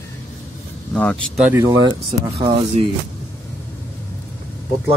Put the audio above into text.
No a tady dole se nachází.